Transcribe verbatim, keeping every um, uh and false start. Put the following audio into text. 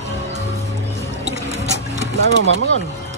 Lama mama kon.